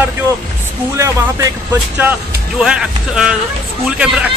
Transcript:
जो स्कूल है वहाँ पे एक बच्चा जो है स्कूल के अंदर।